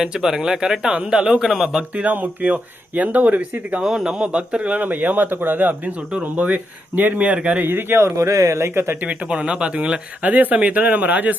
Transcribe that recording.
நினைச்சு பாருங்களேன். கரெக்டா அந்த அளவுக்கு நம்ம பக்தி தான் முக்கியம். எந்த ஒரு விஷயத்துக்காகவும் நம்ம பக்தர்களை நம்ம ஏமாத்தக்கூடாது அப்படின்னு சொல்லிட்டு ரொம்பவே நேர்மையா இருக்காரு. இதுக்கே அவருக்கு ஒரு லைக்கை தட்டி விட்டு போனோம்னா பாத்துக்கோங்களேன். அதே சமயத்துல நம்ம ராஜேஷ்.